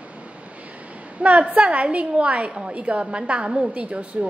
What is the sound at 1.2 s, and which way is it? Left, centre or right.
A woman's voice, right.